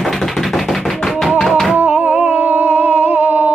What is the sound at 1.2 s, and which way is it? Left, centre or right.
Music, centre.